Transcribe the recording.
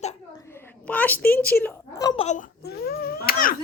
5 দিন ছিল। ও বাবা।